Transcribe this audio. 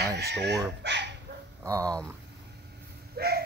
Giant store.